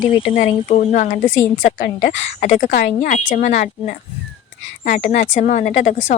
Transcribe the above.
വീട്ടിൽ നിന്ന് ഇറങ്ങി പോകുന്നു, അങ്ങനത്തെ സീൻസൊക്കെ ഉണ്ട്. അതൊക്കെ കഴിഞ്ഞ് അച്ഛമ്മ നാട്ടിൽ നിന്ന് അച്ഛമ്മ വന്നിട്ട് അതൊക്കെ.